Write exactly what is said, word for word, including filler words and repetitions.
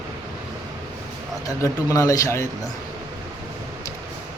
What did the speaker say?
आता गट्टू पण आलाय शाळेत ना.